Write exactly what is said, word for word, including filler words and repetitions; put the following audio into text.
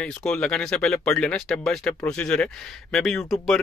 इसको लगाने से पहले पढ़ लेना, step by step procedure है। मैं भी यूट्यूब पर।